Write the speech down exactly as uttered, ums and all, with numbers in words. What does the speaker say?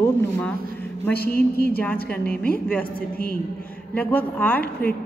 नुमा मशीन की जांच करने में व्यस्त थीं। लगभग आठ फीट।